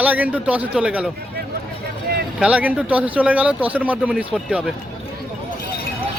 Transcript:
খেলা কিন্তু টসে চলে গেল, খেলা কিন্তু টসে চলে গেল, টসের মাধ্যমে নিষ্পত্তি হবে।